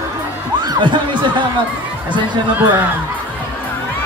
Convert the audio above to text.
Maraming salamat. Pasensya na po ah.